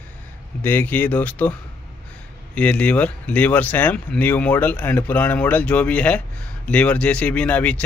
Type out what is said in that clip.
देखिए दोस्तों, ये lever same new model and पुराने मॉडल जो भी है, लीवर जेसीबी ने अभी।